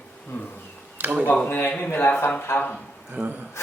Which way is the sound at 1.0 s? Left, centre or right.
Right.